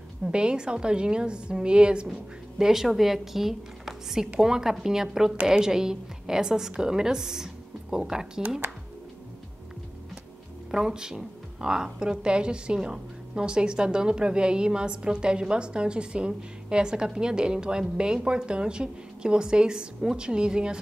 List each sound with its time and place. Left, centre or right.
0.3 s a woman's voice: centre
2.6 s speech: centre
10.7 s speech: centre